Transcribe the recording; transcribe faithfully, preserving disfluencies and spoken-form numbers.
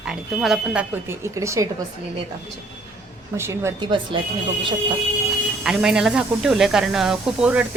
आणि तुम्हाला पण दाखवते. इकडे शेट बसलेले आहेत आमचे, मशीनवरती बसलाय, तुम्ही बघू शकता. आणि महिन्याला झाकून ठेवलंय कारण अं, खूप ओरडते.